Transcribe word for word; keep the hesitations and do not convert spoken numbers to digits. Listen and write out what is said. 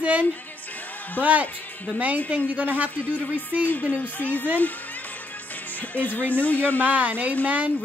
But the main thing you're gonna have to do to receive the new season is renew your mind. Amen.